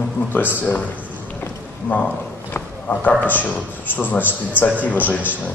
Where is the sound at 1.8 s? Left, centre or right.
Left.